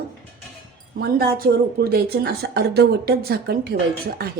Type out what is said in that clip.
मंद आचेवर उकळू द्यायचं आणि असं अर्धवटच झाकण ठेवायचं आहे.